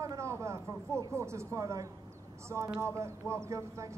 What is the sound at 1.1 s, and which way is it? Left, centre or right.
A woman's voice, right.